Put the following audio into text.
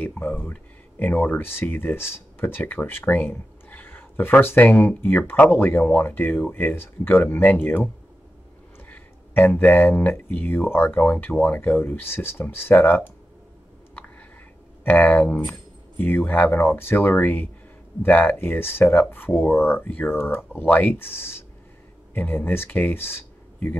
Mode in order to see this particular screen. The first thing you're probably going to want to do is go to Menu, and then you are going to want to go to System Setup, and you have an auxiliary that is set up for your lights, and in this case you can